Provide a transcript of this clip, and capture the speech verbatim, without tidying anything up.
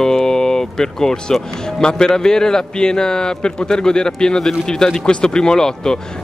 Percorso, ma per avere la piena, per poter godere appieno dell'utilità di questo primo lotto.